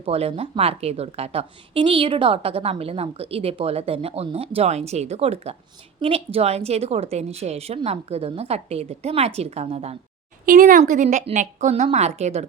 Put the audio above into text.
പോലെ ഒന്ന് മാർക്ക് ചെയ്ത് കൊടുക്കാം കേട്ടോ. ഇനി ഈ ഒരു ഡോട്ടൊക്കെ തമ്മിൽ നമുക്ക് ഇതേപോലെ തന്നെ ഒന്ന് ജോയിൻ ചെയ്ത് കൊടുക്കുക. ഇങ്ങനെ ജോയിൻ ചെയ്ത് കൊടുത്തതിന് ശേഷം നമുക്കിതൊന്ന് കട്ട് ചെയ്തിട്ട് മാറ്റിയെടുക്കാവുന്നതാണ്. ഇനി നമുക്കിതിന്റെ നെക്കൊന്ന് മാർക്ക് ചെയ്ത് കൊടുക്കാം.